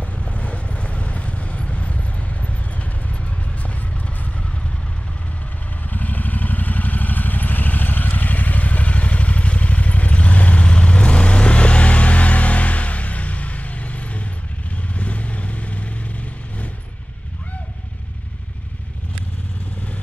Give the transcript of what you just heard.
(no speech)